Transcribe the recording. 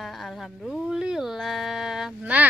Alhamdulillah. Nah,